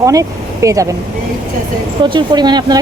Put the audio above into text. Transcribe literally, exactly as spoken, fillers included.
অনেক পেয়ে যাবেন, প্রচুর পরিমাণে আপনারা।